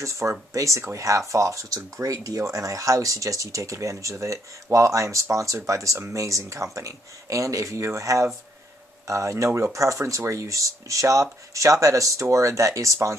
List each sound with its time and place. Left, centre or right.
0.0 s speech: right